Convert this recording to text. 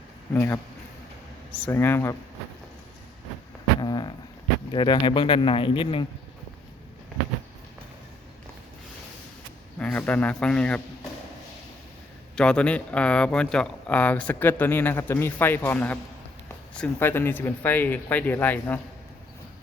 นี่ครับ สวยงามครับ เดี๋ยวให้เบื้องด้านในอีกนิดนึง นะครับด้านหน้าฝั่งนี้ครับ จอตัวนี้ประมาณจอสเกิร์ตตัวนี้นะครับ จะมีไฟพร้อมนะครับ ซึ่งไฟตัวนี้จะเป็นไฟ daylight เนาะ